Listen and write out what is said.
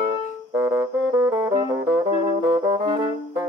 (no speech)